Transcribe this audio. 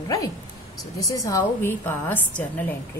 Right. So this is how we pass journal entry.